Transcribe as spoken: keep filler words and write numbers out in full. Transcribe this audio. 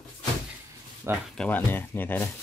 Đây, các bạn nhìn, nhìn thấy đây.